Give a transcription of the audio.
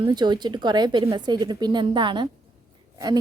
ചോദിച്ചിട്ട് കുറേ പേര് മെസ്സേജ് ഇട്ടു. പിന്നെ എന്താണ്?